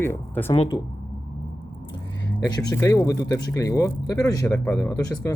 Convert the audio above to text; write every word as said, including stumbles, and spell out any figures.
Tak samo tu. Jak się przykleiłoby tutaj przykleiło, to dopiero dzisiaj tak padłem, a to już jest koniec.